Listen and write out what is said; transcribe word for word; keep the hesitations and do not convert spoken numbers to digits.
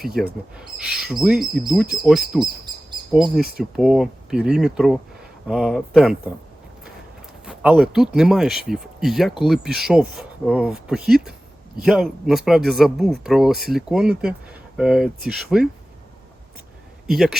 Офігезне. Шви йдуть ось тут, повністю по периметру а, тента. Але тут немає швів. І я коли пішов е, в похід, я насправді забув просиліконити е, ці шви. І якщо